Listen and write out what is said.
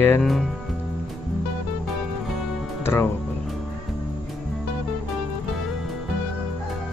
Drawable.